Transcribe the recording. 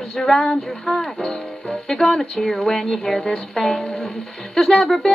Around your heart. You're gonna cheer when you hear this band. There's never been.